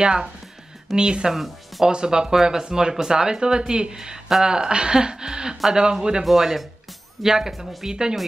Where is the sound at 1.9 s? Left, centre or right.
Right.